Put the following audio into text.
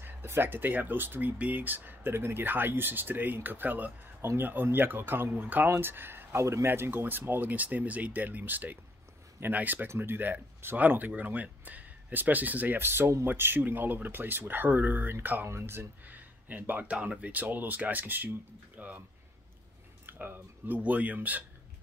The fact that they have those three bigs that are going to get high usage today in Capela, Onyeka Okongwu, and Collins, I would imagine going small against them is a deadly mistake. And I expect them to do that. So I don't think we're going to win, especially since they have so much shooting all over the place with Huerter and Collins and Bogdanovich. All of those guys can shoot. Lou Williams.